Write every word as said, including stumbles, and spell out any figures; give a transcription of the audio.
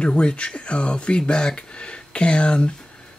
Which uh, feedback can